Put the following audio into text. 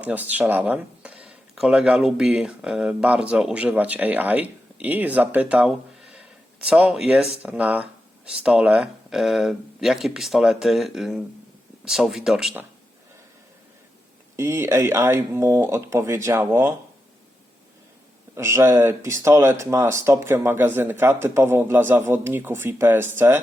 Strzelałem. Kolega lubi bardzo używać AI i zapytał, co jest na stole, jakie pistolety są widoczne. I AI mu odpowiedziało, że pistolet ma stopkę magazynka typową dla zawodników IPSC.